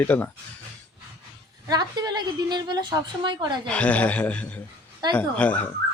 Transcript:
এটা না। রাত্রিবেলা কি দিনের বেলা সব সময় করা যায়? হ্যাঁ হ্যাঁ হ্যাঁ হ্যাঁ। তাই তো? হ্যাঁ হ্যাঁ।